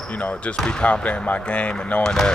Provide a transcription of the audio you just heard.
Just be confident in my game and knowing that.